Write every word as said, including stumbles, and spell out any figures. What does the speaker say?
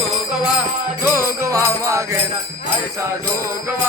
जोगवा जोगवा मागेना ऐसा जोगवा.